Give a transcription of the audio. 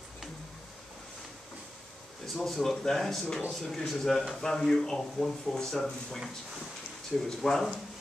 It's also up there, so it also gives us a value of 147.2 as well.